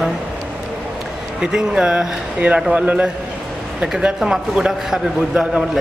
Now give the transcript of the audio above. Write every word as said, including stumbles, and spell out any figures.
ඉතින් ඒ රටවල් වල එක ගත්තම අපි ගොඩක් අපේ බුද්ධ ආගමට.